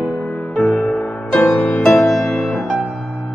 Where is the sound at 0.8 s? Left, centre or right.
Centre.